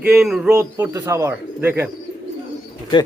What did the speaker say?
Gain রোদ পড়তেছে আবার, দেখেন। ওকে।